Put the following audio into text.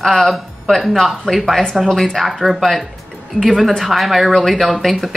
but not played by a special needs actor. But given the time, I really don't think that